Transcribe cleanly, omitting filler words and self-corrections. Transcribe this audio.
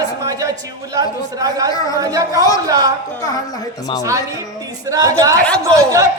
माझ्या चिवला, दुसरा घास माझ्या कावला तुका हाडला आहे तसं. आणि तिसरा घास माझ्या.